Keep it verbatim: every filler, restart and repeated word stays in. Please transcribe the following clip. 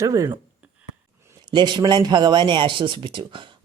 വീണു. ലക്ഷ്മണൻ ഭഗവാനെ ആശ്വസിപ്പിച്ചു.